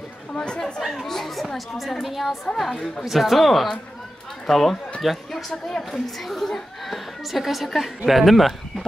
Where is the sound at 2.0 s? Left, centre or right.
Centre.